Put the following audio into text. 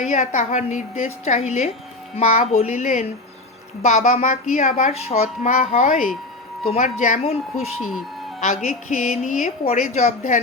তাহার নির্দেশ চাহিলে মা বলিলেন, বাবা মা কি আবার সৎ মা হয়? তোমার যেমন খুশি, আগে খেয়ে নিয়ে পরে জপ ধ্যান।